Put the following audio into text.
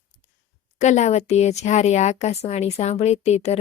કલાવતીએ જ્યારે આકાશવાણી સાંભળી તે તરત.